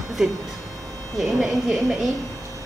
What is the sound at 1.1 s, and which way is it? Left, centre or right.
Speech, centre.